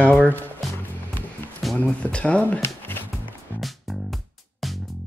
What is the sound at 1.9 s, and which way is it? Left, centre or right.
Speech, centre.